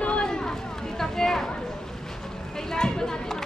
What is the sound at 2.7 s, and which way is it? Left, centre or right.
Speech, centre.